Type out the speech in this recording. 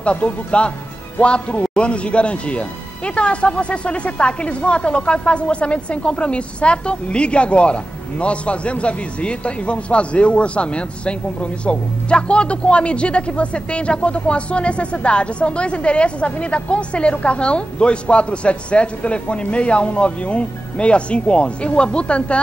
Porta-toldo dá 4 anos de garantia. Então é só você solicitar que eles vão até o local e fazem um orçamento sem compromisso, certo? Ligue agora. Nós fazemos a visita e vamos fazer o orçamento sem compromisso algum. De acordo com a medida que você tem, de acordo com a sua necessidade. São dois endereços, Avenida Conselheiro Carrão. 2477, o telefone 6191-6511. E Rua Butantã.